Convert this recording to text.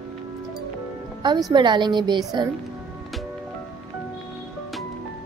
अब इसमें डालेंगे बेसन।